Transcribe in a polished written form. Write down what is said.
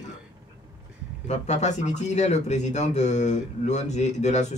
Papa Sibiti, il est le président de l'ONG, de l'association.